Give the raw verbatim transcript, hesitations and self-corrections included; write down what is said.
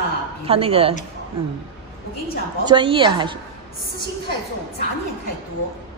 他那个，嗯，我跟你讲，专业还是私心太重，杂念太多。